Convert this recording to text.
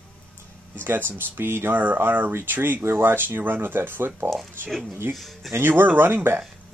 He's got some speed. On our retreat, we were watching you run with that football. And you were running back.